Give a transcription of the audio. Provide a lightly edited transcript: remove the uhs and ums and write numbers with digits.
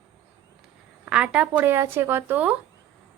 আটা পড়ে আছে কত?